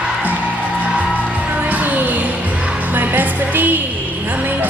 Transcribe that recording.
ถ้าไม่มี my best buddy ถ้าไม่